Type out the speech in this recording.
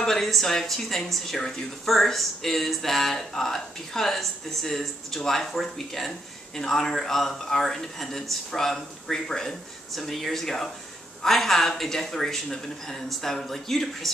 Buddies, so I have two things to share with you. The first is that because this is the July 4th weekend in honor of our independence from Great Britain so many years ago, I have a Declaration of Independence that I would like you to